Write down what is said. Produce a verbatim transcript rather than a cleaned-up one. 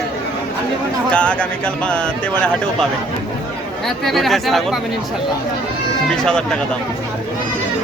কা- আগামীকাল বা- তেবাড়িয়া হাটেও পাবেন। হ্যাঁ, তেবাড়িয়া হাটে ছাগল। পাবেন ইনশাল্লাহ। বিশ হাজার টাকা দাম।